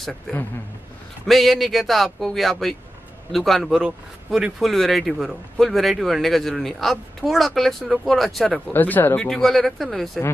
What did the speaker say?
सकते हो। मैं ये नहीं कहता आपको कि आप दुकान भरो, पूरी फुल वैरायटी भरो, फुल वैरायटी भरने का जरूर नहीं, आप थोड़ा कलेक्शन रखो और अच्छा रखो। अच्छा रखो। ब्यूटी वाले रखते हैं ना वैसे।